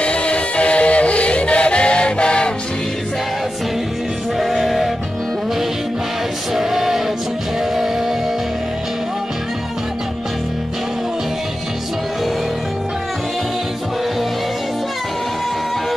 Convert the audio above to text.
In the name of Jesus, it is well with my soul today. No matter what the passing through, it is well. It is well.